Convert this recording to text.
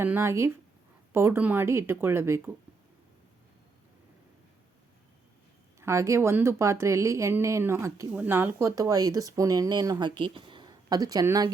ಚೆನ್ನಾಗಿ ಪೌಡ್ರ್ ಮಾಡಿ ಇಟ್ಟುಕೊಳ್ಳಬೇಕು. ಹಾಗೆ ಒಂದು ಪಾತ್ರೆಯಲ್ಲಿ ಎಣ್ಣೆಯನ್ನು ಹಾಕಿ, 4 ಅಥವಾ 5 ಸ್ಪೂನ್ ಎಣ್ಣೆಯನ್ನು ಹಾಕಿ ಅದು ಚೆನ್ನಾಗಿ.